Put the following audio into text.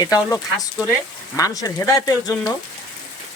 এটা হলো খাস করে মানুষের হেদায়েতের জন্য।